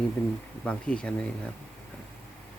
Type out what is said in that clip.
เป็นบางที่แค่นั้นเองครับ